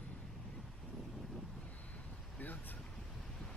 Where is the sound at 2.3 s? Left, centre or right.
Left.